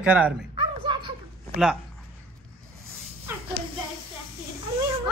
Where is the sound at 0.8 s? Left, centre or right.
Centre.